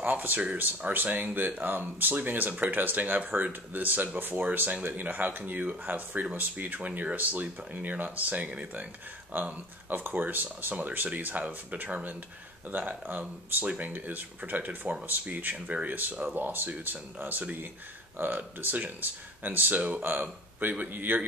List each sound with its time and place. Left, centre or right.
0.0 s speech: right